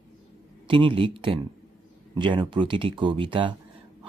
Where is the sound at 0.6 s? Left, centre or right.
Centre.